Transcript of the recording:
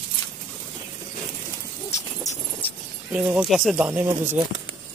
ये देखो कैसे दाने में घुस गए।